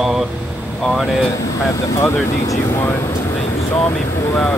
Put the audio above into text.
On it. I have the other DG1 that you saw me pull out.